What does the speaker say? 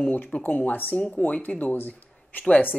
Múltiplo comum a 5, 8 e 12. Isto é,